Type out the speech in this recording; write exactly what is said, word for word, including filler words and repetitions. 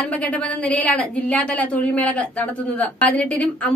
ആരംഭഘട്ടമെന്ന നിലയിലാണ് ജില്ലാതല തൊഴിൽമേളകൾ നടത്തുന്നത്. പതിനെട്ടിനും.